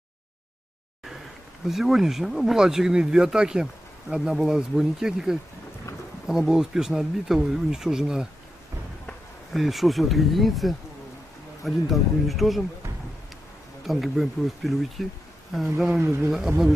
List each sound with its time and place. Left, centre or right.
1.7 s speech: centre
9.5 s speech: centre
13.8 s speech: centre
16.0 s speech: right
16.3 s speech: centre